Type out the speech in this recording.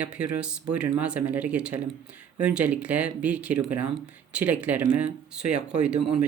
Yapıyoruz. Buyurun malzemelere geçelim. Öncelikle 1 kilogram çileklerimi suya koydum. 15